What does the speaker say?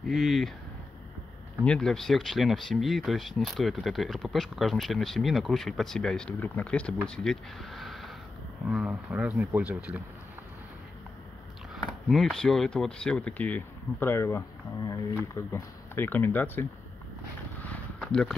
И не для всех членов семьи, то есть не стоит вот эту РППшку каждому члену семьи накручивать под себя, если вдруг на кресле будут сидеть разные пользователи. Ну и все, это вот все вот такие правила и как бы рекомендации для